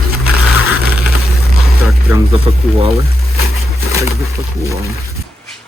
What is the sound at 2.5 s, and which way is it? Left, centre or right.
Speech, centre.